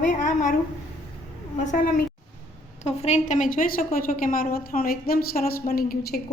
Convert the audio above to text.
હવે આ મારું મસાલા. તો ફ્રેન્ડ, તમે જોઈ શકો છો કે મારું અથાણું એકદમ સરસ બની ગયું છે.